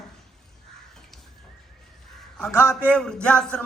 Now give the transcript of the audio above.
Agape వృద్ధాశ్రమ.